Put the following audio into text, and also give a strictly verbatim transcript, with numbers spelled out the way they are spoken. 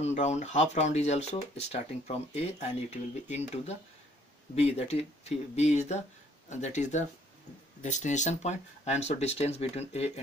Round, half round is also starting from A and it will be into the B, that is B is the that is the destination point, and so distance between A and